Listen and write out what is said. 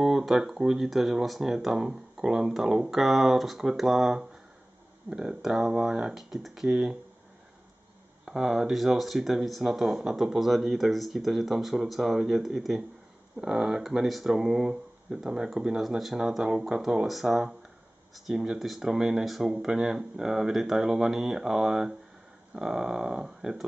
Tak uvidíte, že vlastně je tam kolem ta louka rozkvetlá, kde je tráva, nějaký kytky. A když zaostříte víc na to pozadí, tak zjistíte, že tam jsou docela vidět i ty kmeny stromů, že tam je jakoby naznačená ta hloubka toho lesa, s tím, že ty stromy nejsou úplně vydetailovaný, ale je to